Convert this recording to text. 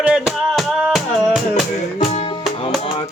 দায়। আমার।